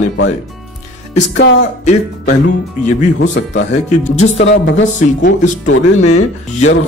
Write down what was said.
पाए। इसका एक पहलू ये भी हो सकता है कि जिस तरह भगत सिंह को इस टोले ने।